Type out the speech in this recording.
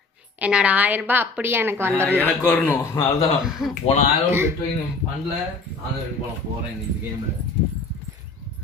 என்னோட 1000 ரூபாய் அப்படியே எனக்கு வந்துடணும். எனக்கு வரணும். அதுதான் போன 1000 ரூபாய் பெட் வாங்கி பண்ணல, நான் தான் வின் பண்ண போறேன் இந்த கேம்ல.